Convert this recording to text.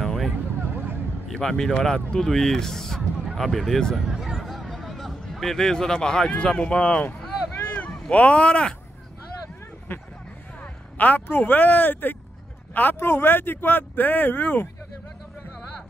Hein? E vai melhorar tudo isso. A beleza. Beleza da barragem do Zabumbão. Bora! Aproveitem! Aproveitem enquanto tem, viu?